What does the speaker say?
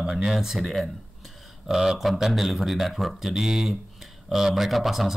Namanya CDN, Content Delivery Network. Jadi mereka pasang.